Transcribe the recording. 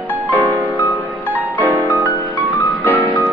(no speech)